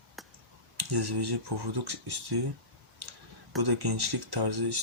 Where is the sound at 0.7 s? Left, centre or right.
Right.